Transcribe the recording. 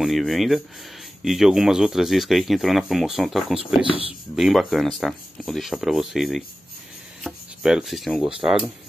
Disponível ainda. E de algumas outras iscas aí que entrou na promoção, tá com os preços bem bacanas, tá? Vou deixar pra vocês aí. Espero que vocês tenham gostado.